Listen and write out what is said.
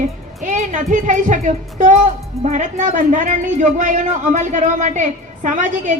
એ નથી થઈ શક્યો, તો ભારતના બંધારણની જોગવાઈઓનો અમલ કરવા માટે સામાજિક.